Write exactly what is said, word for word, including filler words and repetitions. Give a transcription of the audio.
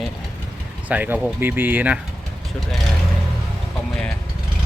ใส่กับ หก บี บี นะ ชุดแอร์ คอมแอร์